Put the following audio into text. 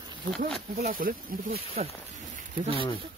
Bo pho, bo la ko le, bo pho.